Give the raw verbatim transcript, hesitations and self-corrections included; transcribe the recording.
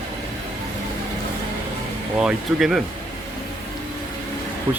와, 이쪽에는.